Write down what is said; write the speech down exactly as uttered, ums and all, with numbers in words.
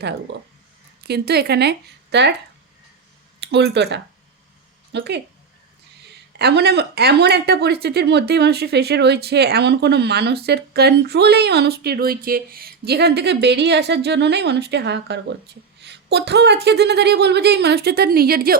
থাকবো, কিন্তু এখানে তার উল্টোটা। ওকে, এমন এমন একটা পরিস্থিতির মধ্যেই মানুষটি ফেসে রয়েছে, এমন কোনো মানুষের কন্ট্রোলেই মানুষটি রয়েছে, যেখান থেকে বেরিয়ে আসার জন্য নয় মানুষটি হাহাকার করছে। কোথাও আজকের দিনে দাঁড়িয়ে বলবো যে এই মানুষটি তার নিজের যে